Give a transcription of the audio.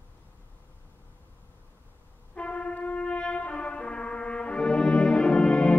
(no speech)